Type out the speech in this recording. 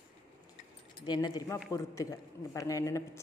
இது என்ன தெரியுமா? பொறுத்துக. இங்கே பாருங்கள் என்னென்ன.